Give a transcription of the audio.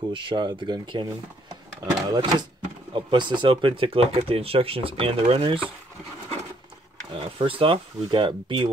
Cool shot of the Guncannon. Let's just bust this open, take a look at the instructions and the runners. First off, we got B1.